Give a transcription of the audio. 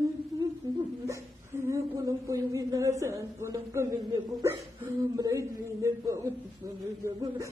Ako lang po yung inaasahan po ng pamilya ko. Breadwinner po ako ng pamilya ko.